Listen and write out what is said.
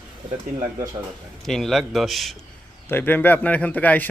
এটা 3,10,000 টাকা। 3,10,000। তো ইব্রাহিম ভাই, আপনার এখান থেকে আইসা।